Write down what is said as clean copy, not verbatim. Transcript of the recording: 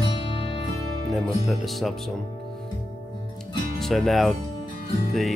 And then we'll put the subs on. So now the